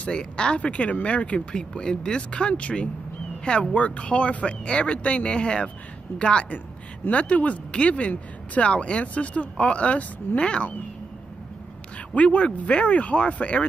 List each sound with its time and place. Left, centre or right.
0.0 s speech: centre
12.1 s speech: left